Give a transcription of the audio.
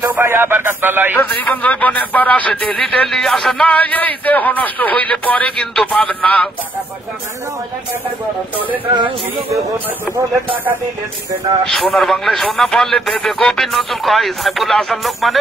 ভাই আবার গাছতলায়। জীবন জৈবন একবার আসে, ডেলি ডেলি আসে না, এই দেহ নষ্ট হইলে পরে কিন্তু পাবে না। সোনার বাংলায় সোনা ফলে ভেবে কবি নজরুল কয়, সাইফুল হাসান লোক মানে।